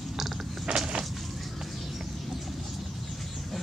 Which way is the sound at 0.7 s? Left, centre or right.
Right.